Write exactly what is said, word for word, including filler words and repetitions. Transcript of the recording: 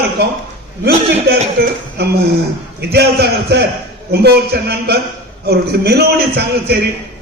இருக்கும். Music director நம்ம Vidyasagar sir, ரொம்ப வருஷ நண்பர். அவருடைய மெலோடி சாங்கும் சரி.